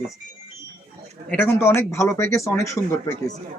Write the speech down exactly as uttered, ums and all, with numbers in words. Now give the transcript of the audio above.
এটা কিন্তু অনেক ভালো প্যাকেজ, অনেক সুন্দর প্যাকেজ।